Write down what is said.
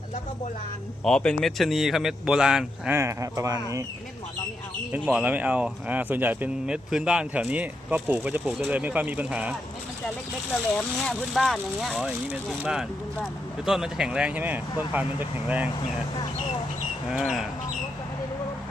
แล้วก็โบราณ อ๋อเป็นเม็ดชะนีครับเม็ดโบราณฮะประมาณนี้ เม็ดหมอนเราไม่เอานี่ เม็ดหมอนเราไม่เอาส่วนใหญ่เป็นเม็ดพื้นบ้านแถวนี้ก็ปลูกก็จะปลูกได้เลยไม่ค่อยมีปัญหา เม็ดมันจะเล็กๆแหลมๆเงี้ยพื้นบ้านอย่างเงี้ย อ๋ออย่างนี้เม็ดพื้นบ้าน พื้นบ้าน คือต้นมันจะแข็งแรงใช่ไหมต้นพันธุ์มันจะแข็งแรงเนี่ย ค่ะ อ่า มองรถจะไม่ได้รู้ว่ารถ